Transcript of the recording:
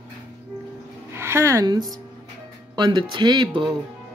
Hands on the table.